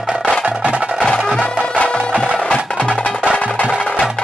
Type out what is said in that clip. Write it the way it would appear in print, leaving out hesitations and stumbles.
(no speech)